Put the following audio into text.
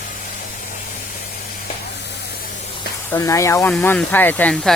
તમને અહીંયા આવવાનું મન થાય થાય ને થાય.